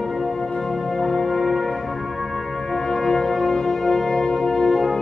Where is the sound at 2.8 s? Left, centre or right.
Centre.